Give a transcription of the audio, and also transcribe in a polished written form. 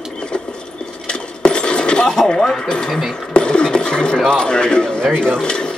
Oh, what? It couldn't hit me. I was going to turn for. Oh, there you go. There you go.